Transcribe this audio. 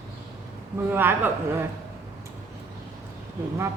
มือไม้เปิดเลย ถือมา